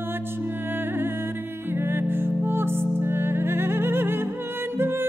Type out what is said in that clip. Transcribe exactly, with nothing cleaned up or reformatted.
Ostende.